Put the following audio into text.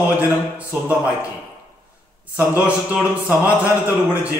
മോചനം സ്വന്തമാക്കി സന്തോഷത്തോടും സമാധാനത്തോടും കൂടി.